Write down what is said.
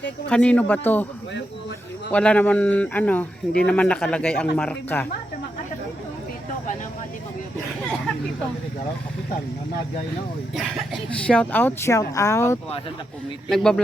Kanino ba to? Wala naman ano, hindi naman nakalagay ang marka. Kapitan, nanagay na oy. Shout out, shout out. Nagbablog.